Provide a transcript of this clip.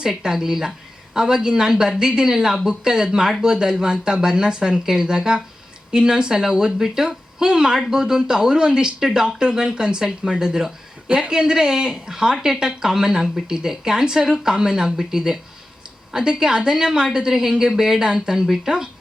Set ಆಗಲಿಲ್ಲ. ಅವಾಗ ನಾನು ಬರ್ದಿದ್ದೀನಲ್ಲ ಆ ಬುಕ್ಕಲ್ಲಿ, ಅದು ಮಾಡ್ಬೋದಲ್ವಾ ಅಂತ ಬರ್ನಾ ಸರ್ ಕೇಳಿದಾಗ, ಇನ್ನೊಂದು ಸಲ ಓದ್ಬಿಟ್ಟು ಹ್ಞೂ ಮಾಡ್ಬೋದು ಅಂತ ಅವರು ಒಂದಿಷ್ಟು ಡಾಕ್ಟರ್ಗಳನ್ನ ಕನ್ಸಲ್ಟ್ ಮಾಡಿದ್ರು. ಯಾಕೆಂದರೆ heart attack common ಆಗಿಬಿಟ್ಟಿದೆ, ಕ್ಯಾನ್ಸರು ಕಾಮನ್ ಆಗಿಬಿಟ್ಟಿದೆ. ಅದಕ್ಕೆ ಅದನ್ನೇ ಮಾಡಿದ್ರೆ ಹೆಂಗೆ, ಬೇಡ ಅಂತ ಅಂದ್ಬಿಟ್ಟು.